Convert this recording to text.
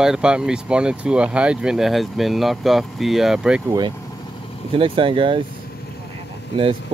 Fire department responded to a hydrant that has been knocked off the breakaway. Until next time, guys. And there's.